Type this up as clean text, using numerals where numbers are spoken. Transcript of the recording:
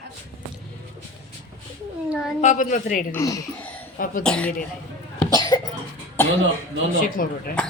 ಪಾಪದ ಮಾತ್ರ ಇಡಿರಿ, ಪಾಪದ ಹಂಗೆ ಇಡೀರಿ. No. Shake ಮಾಡ್ಬಿಟ್ರೆ.